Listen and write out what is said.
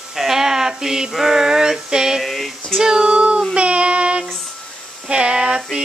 Happy birthday to Max. Happy.